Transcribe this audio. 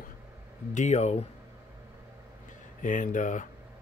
And